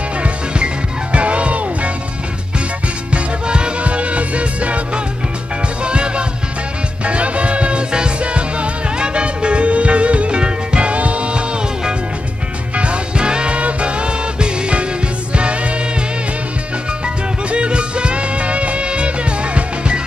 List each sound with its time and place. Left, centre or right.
0.2 s music: right
3.1 s music: right
3.8 s music: right
5.9 s music: right
11.0 s music: right
12.7 s music: right
13.6 s music: right
17.0 s music: right